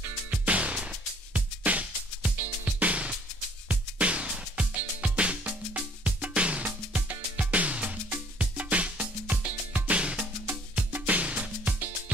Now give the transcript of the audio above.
(no speech)